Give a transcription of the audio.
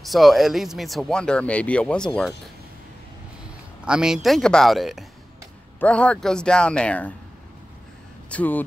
So it leads me to wonder, maybe it was a work. I mean, think about it. Bret Hart goes down there to